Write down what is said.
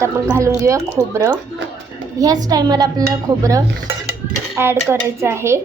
आपण घालून घेऊया खोबरं. ह्याच टायमाला आपल्याला खोबरं ॲड करायचं आहे.